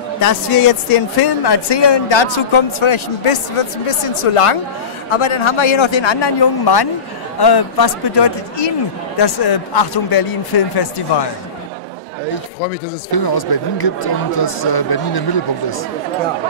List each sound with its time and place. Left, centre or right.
0.2 s speech: left
1.2 s a man's voice: left
13.1 s speech: left